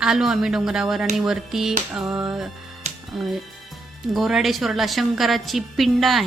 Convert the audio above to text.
आलो आम्ही डोंगरावर आणि वरती घोराडेश्वरला शंकराची पिंड आहे.